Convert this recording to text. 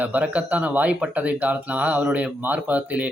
பரக்கத்தான வாய்ப்பட்டதின் காரணத்தினாக அவருடைய மார்பகத்திலே.